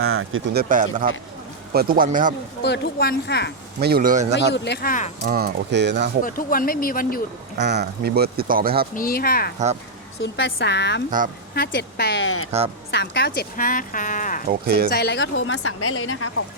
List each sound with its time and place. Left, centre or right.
0.0 s speech: right
0.6 s speech: right
2.6 s speech: left
3.8 s speech: right
4.4 s speech: left
5.2 s speech: right
6.2 s speech: left
7.6 s speech: right
9.0 s speech: left
12.5 s speech: right
12.9 s speech: left
14.4 s speech: right
14.8 s speech: left